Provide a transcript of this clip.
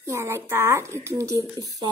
Yeah, like that. You can give effect.